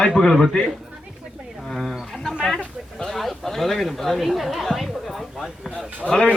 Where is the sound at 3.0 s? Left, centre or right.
Centre.